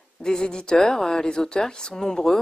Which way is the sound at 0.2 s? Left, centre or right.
Centre.